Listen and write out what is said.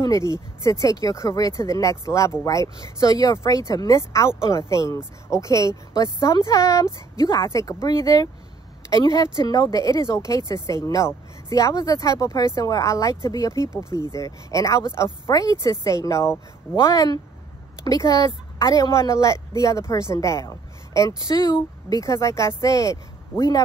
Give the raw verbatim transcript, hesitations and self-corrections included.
To take your career to the next level, right? So you're afraid to miss out on things, okay? But sometimes you gotta take a breather and you have to know that it is okay to say no. See, I was the type of person where I like to be a people pleaser, and I was afraid to say no. One, because I didn't want to let the other person down. And two, because like I said, we never